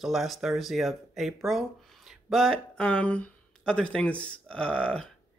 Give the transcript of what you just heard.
The last Thursday of April. But other things